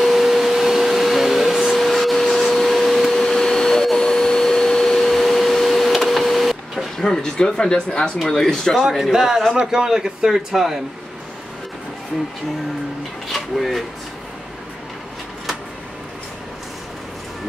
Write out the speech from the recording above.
Herman, just go to the front desk and ask them where like the instruction manual Fuck that! I'm not going like a third time. I'm thinking. Wait.